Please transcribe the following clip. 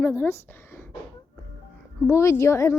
Anladınız. Bu video en